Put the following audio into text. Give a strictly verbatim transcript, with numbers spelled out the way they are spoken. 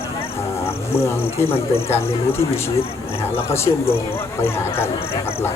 อ่าเมืองที่มันเป็นการเรียนรู้ที่มีชีวิตนะฮะแล้วก็เชื่อมโยงไปหากันนะครับหลาย